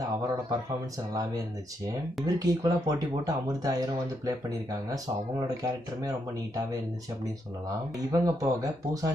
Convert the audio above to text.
அவரோட பர்ஃபார்மன்ஸ் நல்லாவே இருந்துச்சு. இவருக்கு ஈக்குவலாக போட்டி போட்டு அமிர்தா ஐயரும் வந்து ப்ளே பண்ணியிருக்காங்க. ஸோ அவங்களோட கேரக்டருமே ரொம்ப நீட்டாகவே இருந்துச்சு அப்படின்னு சொல்லலாம். இவங்க போக பூசான்.